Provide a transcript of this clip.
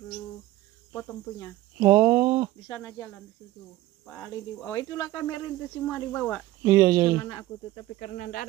Potong punya. Oh. Di sana jalan di situ. Paling di, oh, itulah kami rintis semua dibawa. Iya, iya, iya. Sama anakku tuh, tapi karena ndak ada.